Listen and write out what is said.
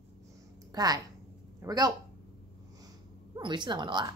Okay, here we go. We've seen that one a lot.